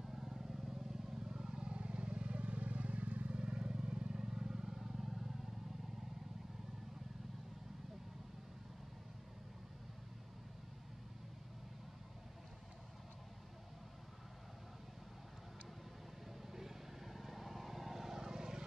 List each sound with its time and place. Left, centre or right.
0.0 s vehicle: centre
1.6 s vehicle: right
3.3 s vehicle: centre
16.4 s vehicle: centre